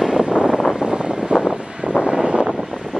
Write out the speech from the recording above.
(no speech)